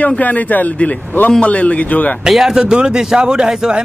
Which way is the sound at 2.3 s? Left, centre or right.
Centre.